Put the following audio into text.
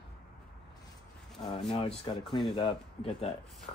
Now I just got to clean it up, get that